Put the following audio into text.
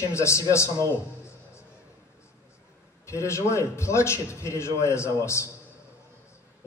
Чем за себя самого. Переживает, плачет, переживая за вас.